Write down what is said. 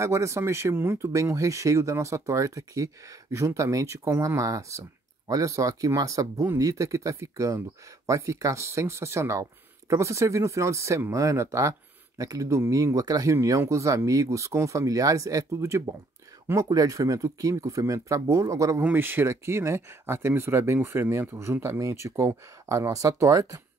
Agora é só mexer muito bem o recheio da nossa torta aqui, juntamente com a massa. Olha só que massa bonita que tá ficando. Vai ficar sensacional. Para você servir no final de semana, tá? Naquele domingo, aquela reunião com os amigos, com os familiares, é tudo de bom. Uma colher de fermento químico, fermento para bolo. Agora vamos mexer aqui, né? Até misturar bem o fermento juntamente com a nossa torta.